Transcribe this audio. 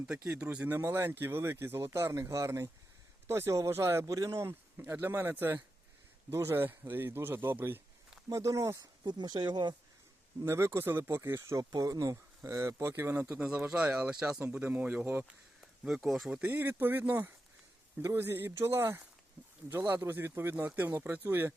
Такий, друзі, немаленький, великий золотарник, гарний. Хтось його вважає бур'яном, а для мене це дуже і дуже добрий медонос. Тут ми ще його не викосили поки що, ну, поки воно тут не заважає, але з часом будемо його викошувати. І відповідно, друзі, і бджола, друзі, відповідно, активно працює.